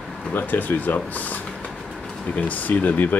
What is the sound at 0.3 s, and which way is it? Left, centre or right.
Speech, left.